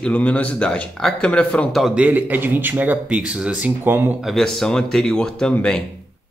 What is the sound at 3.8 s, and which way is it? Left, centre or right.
Speech, right.